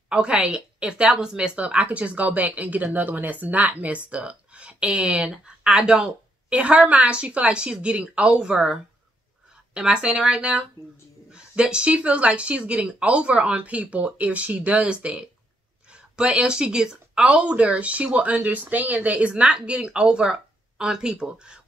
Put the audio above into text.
Okay, if that one's messed up, I could just go back and get another one that's not messed up. And I don't, in her mind, she feel like she's getting over. Am I saying it right now? Yes. That she feels like she's getting over on people if she does that. But if she gets older, she will understand that it's not getting over on people.